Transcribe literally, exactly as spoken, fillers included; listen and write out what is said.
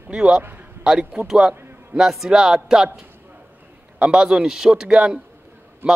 Kuliwa alikutwa na silaha tatu ambazo ni shotgun.